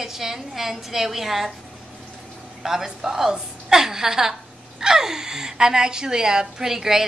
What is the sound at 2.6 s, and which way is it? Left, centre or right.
A woman's voice, centre.